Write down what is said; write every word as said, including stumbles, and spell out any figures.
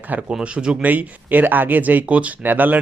দেখার কোনো সুযোগ নেই। এর আগে যেই কোচ নেদারল্যান্ড।